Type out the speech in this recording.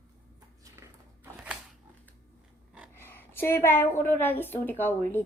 출발 호루라기 소리가 울리자.